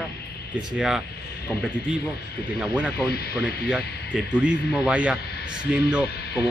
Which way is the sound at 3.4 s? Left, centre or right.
Centre.